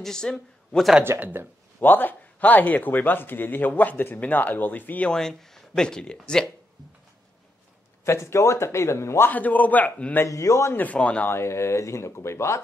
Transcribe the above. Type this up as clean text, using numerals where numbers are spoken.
الجسم وترجع الدم. واضح؟ هاي هي كبيبات الكلية اللي هي وحده البناء الوظيفية وين؟ بالكلية. زين. فتتكون تقريبا من 1.25 مليون نفرونايه اللي هن كبيبات.